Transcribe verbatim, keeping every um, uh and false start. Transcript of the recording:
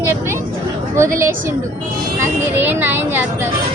చెప్పి వదిలేసిండు. నాకు మీరు ఏం న్యాయం చేస్తారు?